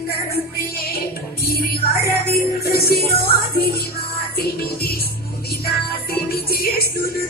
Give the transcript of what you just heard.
गिरिवरविन्ध्यशिरोधिनि वासिनि विष्णुविलासिनि चेष्टुनु।